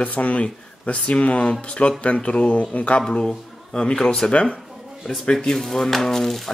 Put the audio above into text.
Telefonului găsim slot pentru un cablu micro USB, respectiv în